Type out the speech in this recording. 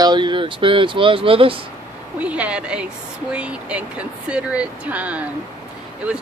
How your experience was with us? We had a sweet and considerate time. It was